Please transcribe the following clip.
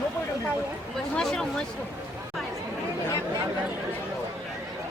Mushroom, mushroom.